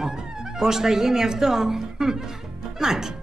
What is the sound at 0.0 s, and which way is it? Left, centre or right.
Speech, centre.